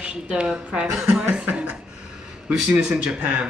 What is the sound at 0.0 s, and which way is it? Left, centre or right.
A woman's voice, centre.